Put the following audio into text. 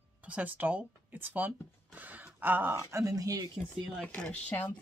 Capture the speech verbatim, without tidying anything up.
possessed doll. It's fun. Uh, and then here you can see like her chant.